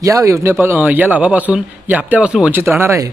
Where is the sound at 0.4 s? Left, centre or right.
Right.